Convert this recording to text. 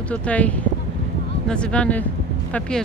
Tutaj nazywany papieżem.